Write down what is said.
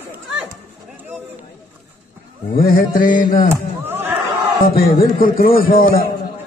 बेहतरीन पे बिल्कुल क्लोज बॉल।